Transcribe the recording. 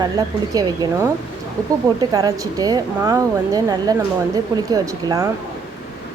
நல்லா புளிக்க வைக்கணும். உப்பு போட்டு கரைச்சிட்டு மாவு வந்து நல்லா நம்ம வந்து புளிக்க வச்சுக்கலாம்.